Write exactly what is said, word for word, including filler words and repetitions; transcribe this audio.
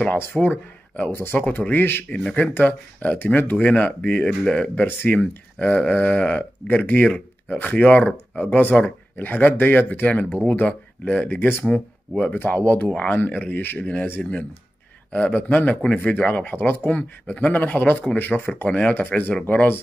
العصفور وتساقط الريش انك انت تمده هنا بالبرسيم، جرجير، خيار، جزر، الحاجات ديت بتعمل برودة لجسمه وبتعوضه عن الريش اللي نازل منه. بتمنى يكون الفيديو عجب حضراتكم، بتمنى من حضراتكم الاشتراك في القناة وتفعيل زر الجرس.